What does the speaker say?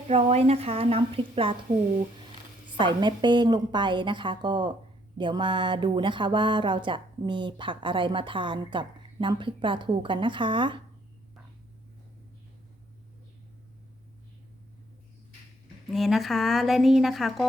ร้อยนะคะ น้ำพริกปลาทู ใส่แม่เป้งลงไปนะคะ ก็เดี๋ยวมาดูนะคะว่าเราจะมีผักอะไรมาทานกับน้ำพริกปลาทูกันนะคะ นี่นะคะและนี่นะคะก็